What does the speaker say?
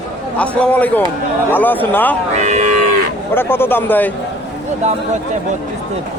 আসসালামু আলাইকুম, ভালো আছেন না? ওটা কত দাম দেয়? দাম করছে 32।